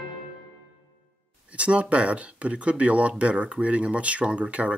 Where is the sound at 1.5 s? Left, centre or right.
Right.